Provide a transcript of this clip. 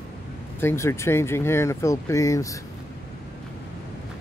Things are changing here in the Philippines.